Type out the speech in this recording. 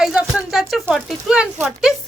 Size option যাচ্ছে 42 and 40।